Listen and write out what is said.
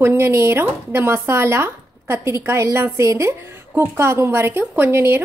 கொஞ்ச நேரம் இந்த மசாலா கத்திரிக்காய் எல்லாம் சேர்ந்து குக் ஆகும் வரைக்கும் கொஞ்ச நேரம்.